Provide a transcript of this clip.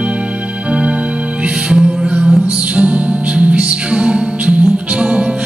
Before I was told to be strong, to walk tall.